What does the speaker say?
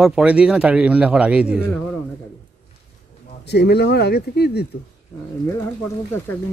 হওয়ার পরে দিয়েছে না চাকরি এমএলএ হওয়ার আগেই দিয়েছে? এমএলএ হওয়ার অনেক আগে। সে এমএলএ হওয়ার আগে থেকেই দিত। এমএলএ হওয়ার পর পর চাকরি।